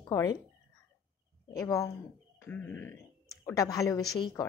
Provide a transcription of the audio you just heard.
করেন এবং ওটা ভালোবেসেই করেন।